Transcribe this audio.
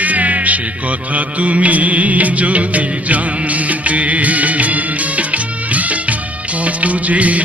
সে কথা তুমি যদি জানতে, কত যে।